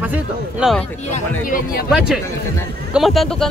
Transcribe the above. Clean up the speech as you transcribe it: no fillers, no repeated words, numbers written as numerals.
No. Guache. ¿Cómo está en tu canal?